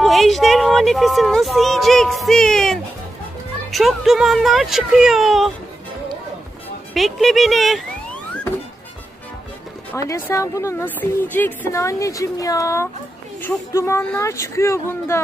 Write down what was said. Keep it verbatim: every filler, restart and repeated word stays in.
Bu ejderha nefesi nasıl yiyeceksin? Çok dumanlar çıkıyor. Bekle beni. Alya sen bunu nasıl yiyeceksin anneciğim ya? Çok dumanlar çıkıyor bunda.